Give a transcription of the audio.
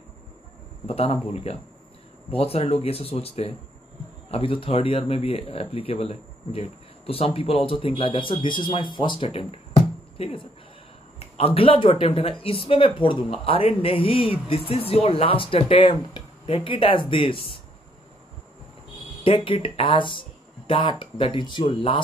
बताना भूल गया, बहुत सारे लोग ऐसे सोचते हैं, अभी तो थर्ड ईयर में भी एप्लीकेबल है गेट, तो some people also think like that, sir this is my first attempt, ठीक है सर, अगला जो अटेम्प्ट है ना इसमें मैं फोड़ दूंगा। अरे नहीं, this is your last attempt, take it as this, take it as that, that it's your last.